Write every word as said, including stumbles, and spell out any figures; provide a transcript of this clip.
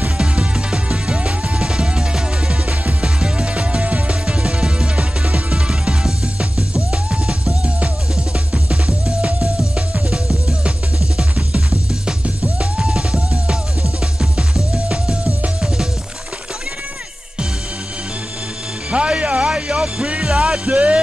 Hiya, hiya, feel like this.